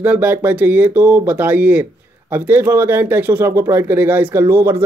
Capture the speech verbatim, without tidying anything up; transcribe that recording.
Back patch चाहिए तो बताइए। अभितेश वर्मा का एंड टेक्स्ट आपको प्रोवाइड करेगा। इसका लो वर्जन।